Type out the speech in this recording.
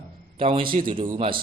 တာဝန်ရှိသူတဦးမှ